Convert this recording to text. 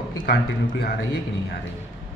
कि कंटिन्यूटी आ रही है कि नहीं आ रही है।